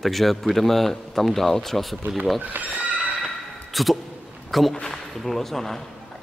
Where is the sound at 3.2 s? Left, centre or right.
Centre.